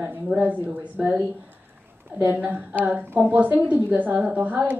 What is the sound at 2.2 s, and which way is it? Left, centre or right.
A woman's voice, right.